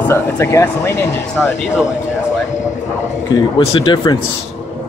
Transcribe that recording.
It's a gasoline engine, it's not a diesel engine, that's why. Okay, what's the difference?